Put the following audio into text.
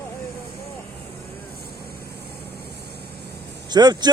Çek.